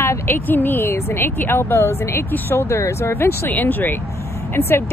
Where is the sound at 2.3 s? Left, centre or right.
Left.